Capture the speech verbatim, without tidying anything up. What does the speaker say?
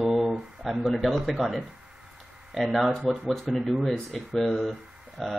I'm gonna double click on it, and now it's what what's gonna do is it will uh,